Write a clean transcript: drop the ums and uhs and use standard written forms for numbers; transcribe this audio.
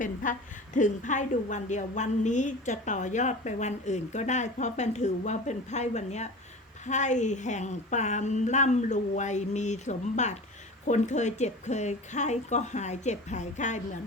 เป็นไพ่ถึงไพ่ดูวันเดียววันนี้จะต่อยอดไปวันอื่นก็ได้ เพราะเป็นถือว่าเป็นไพ่วันเนี้ยไพ่แห่งความร่ำรวยมีสมบัติ คนเคยเจ็บเคยไข้ก็หายเจ็บหายไข้เหมือน